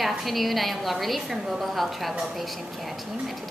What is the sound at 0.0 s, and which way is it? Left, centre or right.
A woman's voice, centre.